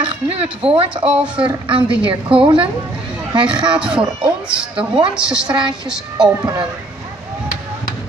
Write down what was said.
Nu het woord over aan de heer Kolen. Hij gaat voor ons de Hoornse straatjes openen.